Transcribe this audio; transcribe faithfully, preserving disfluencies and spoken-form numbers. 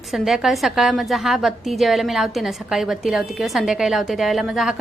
संध्याकाळ सकाळ माझा हा बत्ती ज्यावेळेला मी लावते ना, सकाळी बत्ती लावते किंवा संध्याकाळी लावते, त्यावेळेला माझा हा.